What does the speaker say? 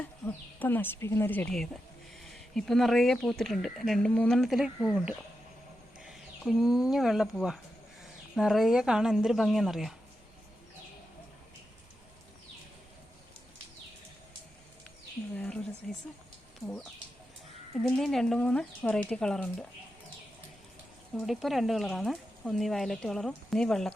മൊത്തം നശിപ്പിക്കുന്നൊരു ചെടിയായത്. ഇപ്പം നിറയെ പൂത്തിട്ടുണ്ട്. 2-3 എണ്ണത്തിൽ പൂവുണ്ട്. കുഞ്ഞു വെള്ളപ്പൂവാ, നിറയെ കാണാൻ എന്തൊരു ഭംഗിയാണെന്നറിയാം. വേറൊരു സൈസ് പൂവ്. ഇതിന്റെയും 2-3 വെറൈറ്റി കളറുണ്ട്. ഇവിടെ ഇപ്പോൾ 2 കളറാണ്, ഒന്നീ വയലറ്റ് കളറും ഒന്നീ വെള്ള.